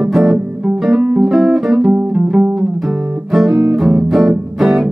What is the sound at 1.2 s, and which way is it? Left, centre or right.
Music, centre.